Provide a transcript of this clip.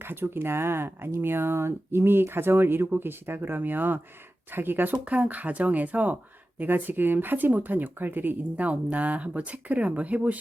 가족이나 아니면 이미 가정을 이루고 계시다 그러면 자기가 속한 가정에서 내가 지금 하지 못한 역할들이 있나 없나 한번 체크를 한번 해보시고.